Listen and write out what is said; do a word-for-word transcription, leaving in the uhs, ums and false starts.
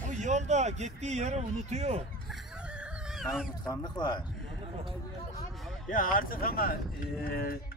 Bu yolda gittiği yeri unutuyor. Ha, unutkanlık var. Ya artık ama e,